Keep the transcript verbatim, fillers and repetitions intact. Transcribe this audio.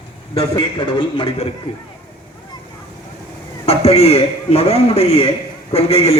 தசை கடவுள் மனிதருக்கு. அத்தகைய மகானுடைய கொள்கைகள்.